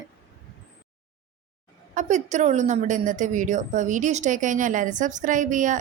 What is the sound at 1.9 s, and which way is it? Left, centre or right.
A woman's voice, right.